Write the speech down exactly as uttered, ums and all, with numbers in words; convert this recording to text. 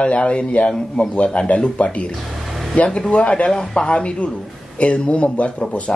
Lain yang membuat Anda lupa diri. Yang kedua adalah pahami dulu ilmu membuat proposal.